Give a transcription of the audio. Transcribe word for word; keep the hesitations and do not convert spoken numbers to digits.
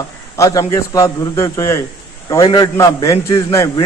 आज आमगे स्कुला दुर्दैव चोयाय, टॉयलेट ना, बेंचीस ना.